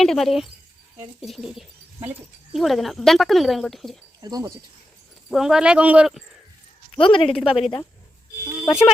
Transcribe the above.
ఏంటి మరి? ఇది ఇది ఇది. మల్లెపూ. ఇది కూడా అదేనా? దాని పక్కన ఉంది కదా ఇంకోటి ఇది. అది గోంగూర చెట్టు. గోంగూరలే గోంగూర. గోంగూర ఏంటి బాబా? ఇదా వర్షం.